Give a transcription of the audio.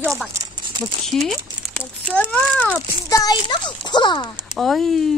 Bak. Bakayım. Baksana. Pizzayla kola. Ay.